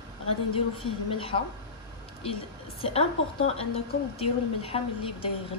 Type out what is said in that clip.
غادي نديرو فيه الملحة. C'est important انكم ديروا الملحة ملي يبدا يغلي.